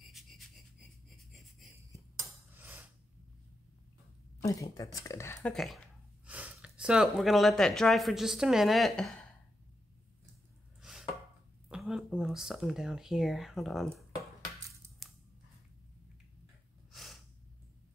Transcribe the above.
I think that's good. Okay. So we're going to let that dry for just a minute. I want a little something down here. Hold on.